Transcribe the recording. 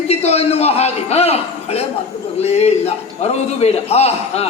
ನಿಂತಿತೋ ಎನ್ನುವ ಹಾಗೆ ಹಳೆ ಮಾತು ಬರಲೇ ಇಲ್ಲ. ಬರುವುದು ಬೇಡ. ಹಾ.